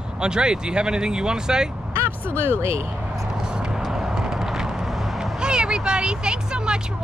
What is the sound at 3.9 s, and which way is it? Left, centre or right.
Vehicle, centre.